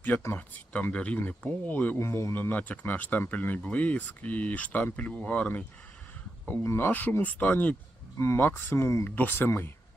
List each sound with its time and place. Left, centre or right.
0.3 s speech: centre
2.0 s speech: left
6.7 s speech: left
9.0 s speech: left